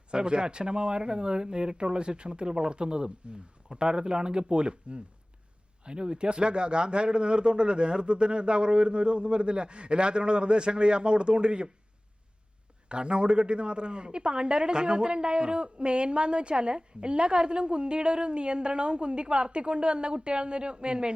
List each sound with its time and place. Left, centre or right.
0.1 s speech: right
12.9 s speech: right